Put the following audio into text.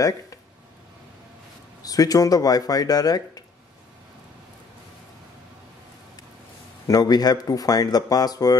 Switch on the Wi-Fi Direct. Now we have to find the password.